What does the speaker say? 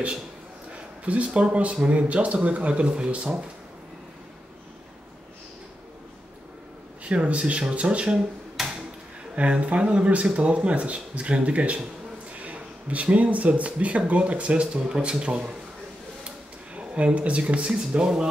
For this purpose, we need just to click icon of iosub. Here we see short searching, and finally we received a log message with green indication, which means that we have got access to a proxy controller. And as you can see, the door now